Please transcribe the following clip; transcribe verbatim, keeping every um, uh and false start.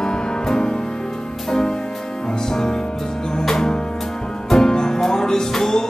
My sleep is gone, my heart is full.